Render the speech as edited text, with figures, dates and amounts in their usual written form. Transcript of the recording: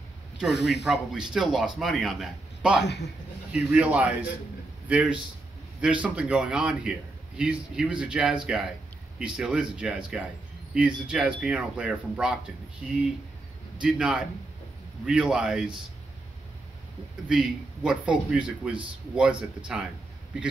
George Wein probably still lost money on that, but he realized there's something going on here. He was a jazz guy. He still is a jazz guy. He's a jazz piano player from Brockton. He did not realize what folk music was at the time, because